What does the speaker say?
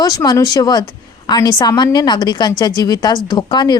मनुष्यवध आणि सामान्य नागरिकांच्या जीवितास धोका.